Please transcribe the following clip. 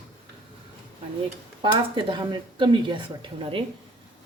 आणि एक 5 ते 10 मिनिट कमी गॅसवर ठेवणार आहे.